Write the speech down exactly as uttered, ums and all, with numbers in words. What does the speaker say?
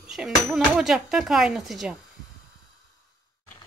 Şimdi bunu ocakta kaynatacağım.